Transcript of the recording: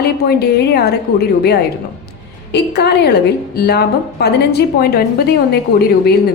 4.76 കോടി രൂപയായിരുന്നു. ഇക്കാലയളവിൽ ലാഭം 15.91 കോടി രൂപയിൽ.